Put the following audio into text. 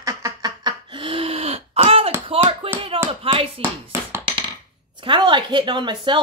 Oh, the card, quit hitting on the Pisces. It's kind of like hitting on myself.